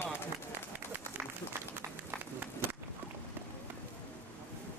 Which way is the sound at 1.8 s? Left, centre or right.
Right.